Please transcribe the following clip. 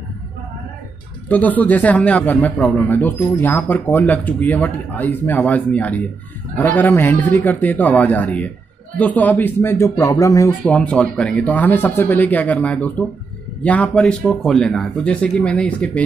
तो दोस्तों जैसे हमने अगर में प्रॉब्लम है दोस्तों, यहाँ पर कॉल लग चुकी है बट इसमें आवाज़ नहीं आ रही है, और अगर हम हैंड फ्री करते हैं तो आवाज़ आ रही है। दोस्तों अब इसमें जो प्रॉब्लम है उसको हम सॉल्व करेंगे। तो हमें सबसे पहले क्या करना है दोस्तों, यहाँ पर इसको खोल लेना है। तो जैसे कि मैंने इसके पेज